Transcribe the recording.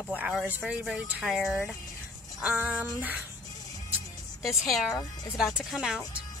Couple hours, very, very tired. This hair is about to come out.